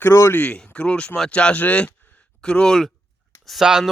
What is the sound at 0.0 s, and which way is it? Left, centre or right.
Speech, left.